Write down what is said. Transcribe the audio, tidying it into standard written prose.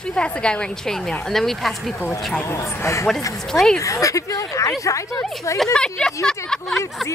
We passed a guy wearing chainmail, and then we passed people with tridents. Like, what is this place? I feel like I tried to explain this to you. You did believe.